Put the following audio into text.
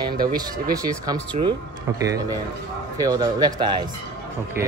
And the wishes comes true. Okay. And then fill the left eyes. Okay.